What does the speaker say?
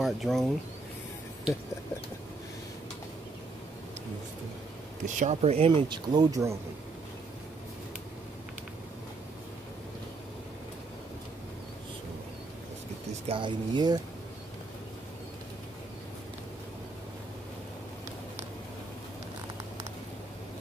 Drone. The Sharper Image Glow Drone. So let's get this guy in the air.